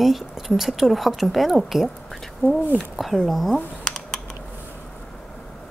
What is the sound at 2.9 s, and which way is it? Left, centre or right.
Speech, centre.